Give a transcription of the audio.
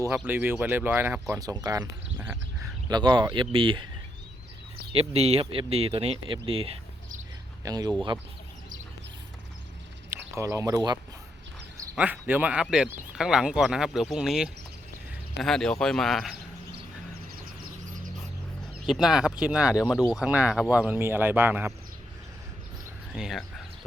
ดูครับรีวิวไปเรียบร้อยนะครับ ก่อนสงกรานต์นะฮะแล้วก็ FB FD ครับ FD ตัวนี้ FD ยังอยู่ครับ ก็ลองมาดูครับ มาเดี๋ยวมาอัปเดตข้างหลังก่อนนะครับ เดี๋ยวพรุ่งนี้ นะฮะเดี๋ยวค่อยมา คลิปหน้าครับคลิปหน้าเดี๋ยวมาดูข้างหน้าครับว่ามันมีอะไรบ้างนะครับ นี่ฮะ